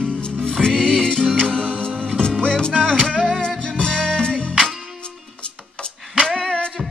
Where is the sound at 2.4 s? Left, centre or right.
Left.